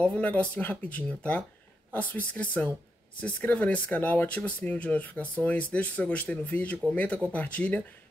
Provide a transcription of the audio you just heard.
Um negocinho rapidinho, tá? A sua inscrição. Se inscreva nesse canal, ativa o sininho de notificações, deixa o seu gostei no vídeo, comenta, compartilha.